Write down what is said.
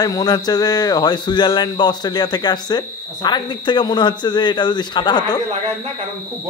মনে হচ্ছে যে হয় সুইজারল্যান্ড বা অস্ট্রেলিয়া থেকে আসছে। আরেক দিক থেকে মনে হচ্ছে যে এটা যদি সাদা হতো। লাগান না, কারণ খুব।